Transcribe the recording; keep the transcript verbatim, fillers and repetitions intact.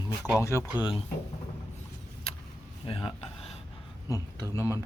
มีกองเชื้อเพลิง นี่ฮะ นู่นเติมน้ำมัน